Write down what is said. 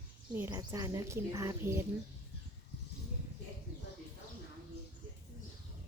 นี่ล่ะจ้าแนวกินพาเพลิน